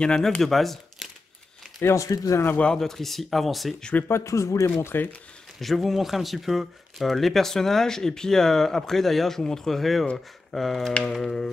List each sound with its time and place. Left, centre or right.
0.0 s a sound: centre
0.4 s speech: centre
1.8 s speech: left
2.8 s speech: centre
4.1 s speech: left
4.8 s speech: left
5.6 s speech: centre
11.2 s a sound: centre